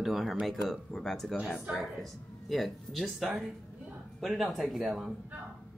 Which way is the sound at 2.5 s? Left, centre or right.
Centre.